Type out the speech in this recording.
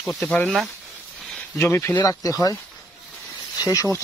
করতে পারেন না, জমি ফেলে রাখতে হয়, সেই সমস্ত।